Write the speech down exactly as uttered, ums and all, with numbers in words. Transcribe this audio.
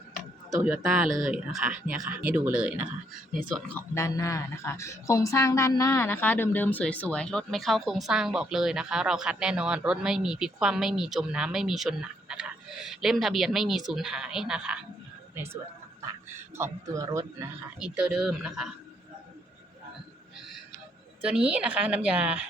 โตโยต้าเลยนะคะเนี่ยค่ะให้ดูเลยนะคะ ในส่วนของด้านหน้านะคะ โครงสร้างด้านหน้านะคะ เดิมๆสวยๆรถไม่เข้าโครงสร้างบอกเลยนะคะ เราคัดแน่นอนรถไม่มีพลิกคว่ำไม่มีจมน้ำไม่มีชนหนักนะคะ เล่มทะเบียนไม่มีสูญหายนะคะ ในส่วนต่างๆของตัวรถนะคะอินเตอร์เดิมนะคะ ตัวนี้นะคะน้ำยา